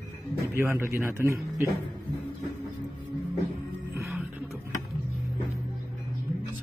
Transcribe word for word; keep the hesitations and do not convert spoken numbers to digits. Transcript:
Reviewhan ra gyud nato ni. Eh.